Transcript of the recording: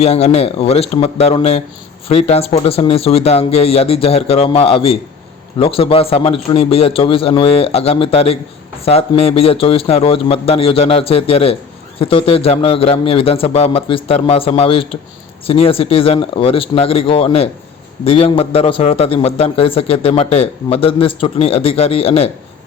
દિવ્યાંગ અને વરિષ્ઠ મતદારોને ફ્રી ટ્રાન્સપોર્ટેશનની સુવિધા અંગે યાદી જાહેર કરવામાં આવી. લોકસભા સામાન્ય ચૂંટણી 2024 અન્વયે આગામી તારીખ 7 મે 2024ના રોજ મતદાન યોજાનાર છે, ત્યારે 77 જામનગર ગ્રામ્ય વિધાનસભા મત વિસ્તારમાં સમાવિષ્ટ સિનિયર સિટીઝન, વરિષ્ઠ નાગરિકો અને દિવ્યાંગ મતદારો સરળતાથી મતદાન કરી શકે તે માટે મદદનીશ ચૂંટણી અધિકારી અને